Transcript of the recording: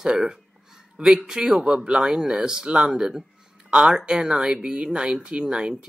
Victory Over Blindness, London, RNIB, 1990.